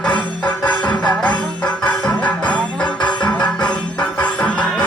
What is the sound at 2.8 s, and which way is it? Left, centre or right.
Music, left.